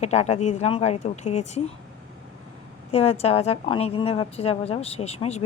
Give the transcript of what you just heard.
Tata দিয়ে দিলাম, গাড়িতে উঠে গেছি। তো এবার যাওয়া যাক। অনেক দিন ধরে ভাবছি যাবো যাবো, শেষমেশ।